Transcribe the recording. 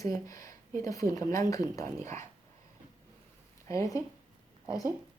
ซื่อๆ มีแต่ฟื้นกำลังขึ้นตอนนี้ค่ะ ไหนสิ ไหนสิ